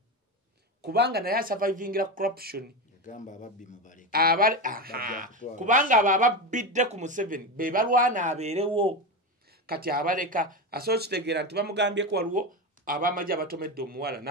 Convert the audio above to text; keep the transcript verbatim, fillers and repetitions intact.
Kubanga naye asurvivingira corruption. Yagamba ababbi mubaleke. Aba- aha. Kubanga abo ababbidde ku Museveni be balwana abeerewo. Kati abaleka asobola okitegeera nti bamugambyeko waliwo abamagye abatomedde omuwala.